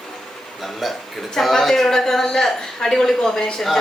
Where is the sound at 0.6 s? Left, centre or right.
Centre.